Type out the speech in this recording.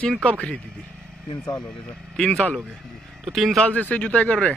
Machine कब खरीदी थी? 3 साल हो गए सर। 3 साल हो गए। तो 3 साल से इससे जुताई कर रहे हैं?